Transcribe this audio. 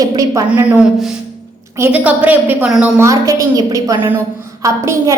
எப்படி பண்ணணும், இதுக்கப்புறம் எப்படி பண்ணணும், மார்க்கெட்டிங் எப்படி பண்ணணும் அப்படிங்கிற.